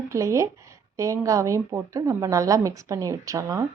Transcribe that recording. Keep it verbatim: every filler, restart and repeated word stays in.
சூட்லேயே தேங்காவையும் போட்டு நம்ம நல்லா மிக்ஸ் பண்ணி விட்டுறலாம்.